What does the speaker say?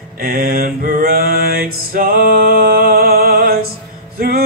And bright stars through.